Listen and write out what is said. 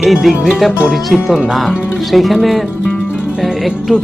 এই ডিগ্রিটা পরিচিত না, সেইখানে একটু।